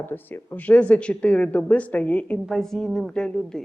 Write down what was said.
Вже за 4 доби стає інвазійним для людини.